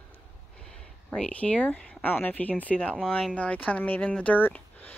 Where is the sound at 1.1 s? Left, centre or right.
Left.